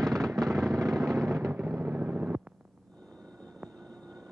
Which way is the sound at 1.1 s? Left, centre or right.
Centre.